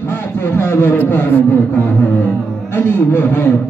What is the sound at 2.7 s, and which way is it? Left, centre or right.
Speech, left.